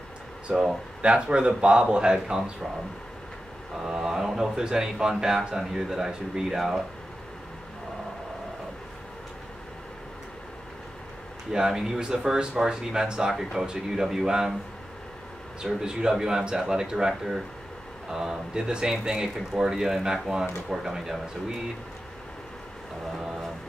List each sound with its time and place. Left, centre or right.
0.5 s speech: centre
1.0 s speech: right
3.8 s speech: centre
11.5 s speech: centre
15.6 s speech: centre